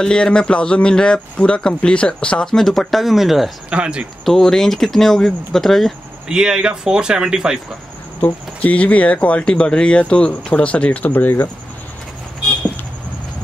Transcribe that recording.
Layer में palazzo मिल रहा है पूरा कंप्लीट, साथ में दुपट्टा भी मिल रहा है। हाँ जी। तो रेंज कितनी होगी बतरा जी? ये आएगा 475 का। तो चीज़ भी है, क्वालिटी बढ़ रही है तो थोड़ा सा रेट तो बढ़ेगा।